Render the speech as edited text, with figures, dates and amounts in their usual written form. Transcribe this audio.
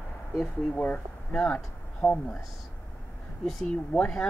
if we were not homeless. You see, what happened?